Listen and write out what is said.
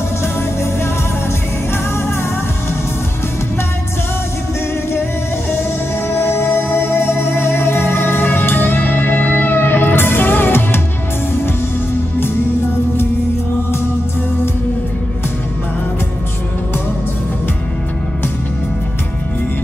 절대 변하지 않아. 날 더 힘들게 해. 이런 기억들, 많은 추억들.